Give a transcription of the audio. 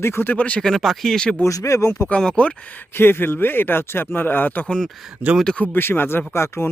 অধিক হতে পারে, সেখানে পাখি এসে বসবে এবং পোকামাকড় খেয়ে ফেলবে। এটা হচ্ছে আপনার তখন জমিতে খুব বেশি মাজরা পোকা আক্রমণ।